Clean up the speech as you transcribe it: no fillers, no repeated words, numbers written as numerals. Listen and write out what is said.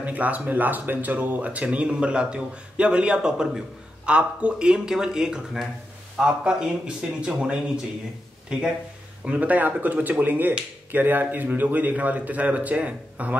अपनी क्लास में last bencher हो, अच्छे नहीं नंबर लाते हो, या भले आप टॉपर भी हो, आपको एम केवल एक रखना है। आपका एम इससे नीचे होना ही नहीं चाहिए, ठीक है। मुझे पता है यहाँ पे कुछ बच्चे बोलेंगे कि अरे यार इस वीडियो को ही देखने वाले इतने सारे बच्चे हैं, हमारे।